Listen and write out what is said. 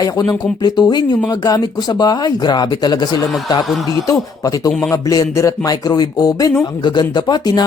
Kaya ko nang kumpletuhin yung mga gamit ko sa bahay. Grabe talaga sila magtapon dito. Pati tong mga blender at microwave oven, no? Ang gaganda pa,